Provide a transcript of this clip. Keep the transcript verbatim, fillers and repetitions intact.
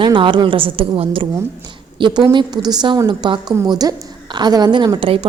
Normal ரசத்துக்கு வந்துடுவோம். எப்போவுமே புதுசாக ஒன்று பார்க்கும்போது அதை வந்து நம்ம ட்ரை.